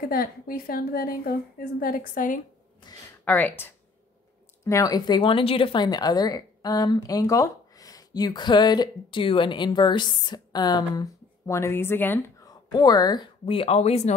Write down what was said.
Look at that, we found that angle. Isn't that exciting? All right. Now, if they wanted you to find the other angle, you could do an inverse one of these again, or we always know